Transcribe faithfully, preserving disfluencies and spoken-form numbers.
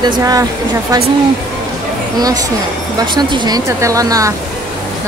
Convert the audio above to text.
Já, já faz um, um lanchinho. Bastante gente até lá na,